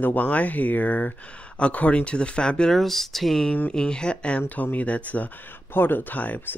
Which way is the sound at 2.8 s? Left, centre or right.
Centre.